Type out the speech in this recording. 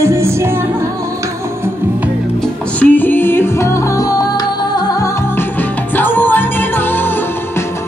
下虚空，走不完的路。